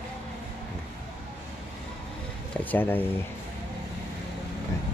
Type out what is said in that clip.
Chạy xe đây.